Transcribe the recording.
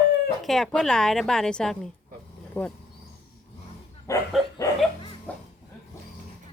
แขกเพิ่นหลายนะบ้านไอ้ซักนี่ ปวด